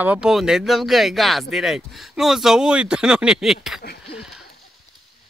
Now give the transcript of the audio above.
Pe unde? Dă găi, gaz, direct. Nu se uită, nu nimic.